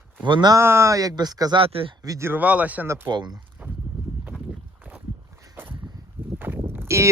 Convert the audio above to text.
Вона, як би сказати, відірвалася наповну. І